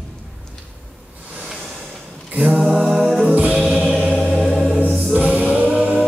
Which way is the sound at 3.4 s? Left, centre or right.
Centre.